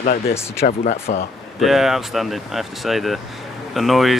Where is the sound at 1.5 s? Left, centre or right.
Centre.